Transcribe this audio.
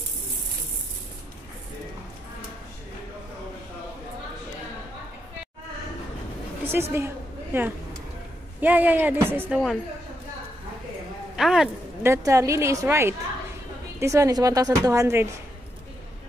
This is the, yeah. Yeah, this is the one. Ah, that Lily is right. This one is 1,200.